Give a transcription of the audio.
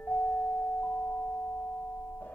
(no speech)